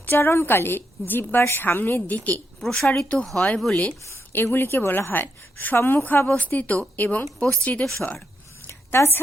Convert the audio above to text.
উচ্চারণকালে জিহ্বার সামনের দিকে প্রসারিত হয় বলে এগুলিকে বলা হয় সম্মুখাবস্থিত এবং প্রসৃত স্বর। তাছাড়া।